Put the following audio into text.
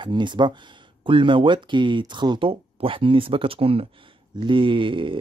النسبة، كل المواد كيتخلطوا بواحد النسبة كتكون اللي.